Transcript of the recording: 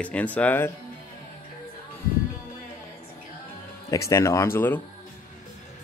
Inside. Extend the arms a little.